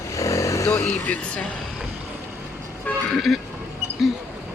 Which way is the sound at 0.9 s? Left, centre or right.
Left.